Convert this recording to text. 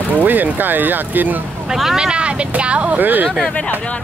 โอ้ยเห็นไก่อยากกิน ไปกินไม่ได้เป็นเกา เฮ้ย ต้องเดินไปแถวเดียวกัน